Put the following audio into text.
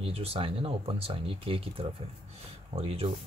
ये जो साइन है ना, ओपन साइन, ये के की तरफ है, और ये जो